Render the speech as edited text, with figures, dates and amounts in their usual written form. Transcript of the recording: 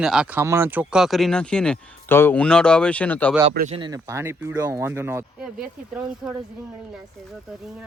આ ખામણા ચોખ્ખા કરી નાખીએ ને તો હવે ઉનાળો આવે છે ને, તો હવે આપણે છે ને એને પાણી પીવડાવવા વાંધો ન. એ 2 થી 3 થોડો જ રીંગણીના છે, જો તો રીંગણા.